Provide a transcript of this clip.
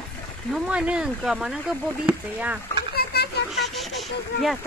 Nu mănâncă, mănâncă bobițe, ia. Ia.